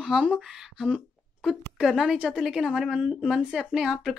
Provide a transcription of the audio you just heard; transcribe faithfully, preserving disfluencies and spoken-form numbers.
हम हम कुछ करना नहीं चाहते, लेकिन हमारे मन मन से अपने आप।